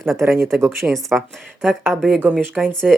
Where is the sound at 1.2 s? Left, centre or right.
Centre.